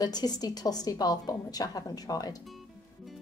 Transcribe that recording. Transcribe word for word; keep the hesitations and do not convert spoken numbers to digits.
The Tisty Tosty Bath Bomb, which I haven't tried.